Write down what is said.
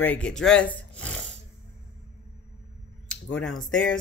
Ready to get dressed. Go downstairs.